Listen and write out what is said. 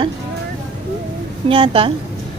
Nyata?